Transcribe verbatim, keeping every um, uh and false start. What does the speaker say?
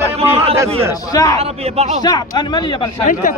الشعب الشعب أنا مالي بالحاجة. انت.